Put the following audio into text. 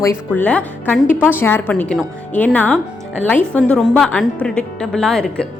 ஒய்ஃப்குள்ளே கண்டிப்பாக ஷேர் பண்ணிக்கணும். ஏன்னா லைஃப் வந்து ரொம்ப அன்பிரடிக்டபுளாக இருக்குது.